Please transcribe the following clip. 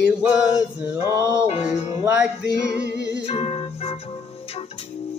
It wasn't always like this.